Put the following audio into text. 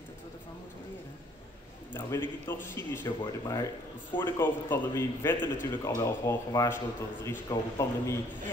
Dat we ervan moeten leren. Nou wil ik niet nog cynischer worden, maar voor de COVID-pandemie werd er natuurlijk al wel gewoon gewaarschuwd dat het risico op een pandemie